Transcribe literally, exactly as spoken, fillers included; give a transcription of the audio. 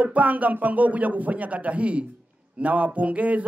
Panga mpango kuja kufanyia kata hii, nawapongeza.